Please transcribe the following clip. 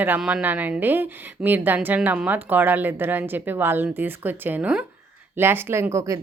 రమ్మన్నానండి. మీరు దంచండి అమ్మ కోడళ్ళు ఇద్దరు అని చెప్పి వాళ్ళని తీసుకొచ్చాను. లాస్ట్లో ఇంకొక.